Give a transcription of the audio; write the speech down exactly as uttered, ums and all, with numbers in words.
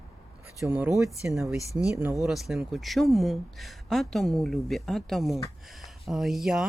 в цьому році навесні нову рослинку. Чому? А тому, любі, а тому. Я